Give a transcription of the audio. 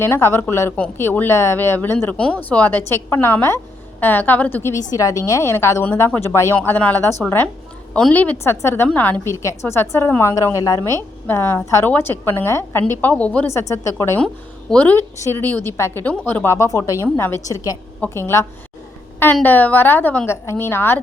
இல்லைன்னா கவருக்குள்ளே இருக்கும், உள்ளே விழுந்திருக்கும். ஸோ அதை செக் பண்ணாமல் கவர் தூக்கி வீசிடாதீங்க. எனக்கு அது ஒன்று தான் கொஞ்சம் பயம், அதனால தான் சொல்கிறேன். ஒன்லி வித் சத்சரிதம் நான் அனுப்பியிருக்கேன். ஸோ சத்சரிதம் வாங்குறவங்க எல்லாருமே தரோவாக செக் பண்ணுங்கள். கண்டிப்பாக ஒவ்வொரு சத்சரத்து கூடயும் ஒரு ஷிரடி ஊதி பேக்கெட்டும் ஒரு பாபா ஃபோட்டோயும் நான் வச்சுருக்கேன். ஓகேங்களா? அண்டு வராதவங்க, ஐ மீன்.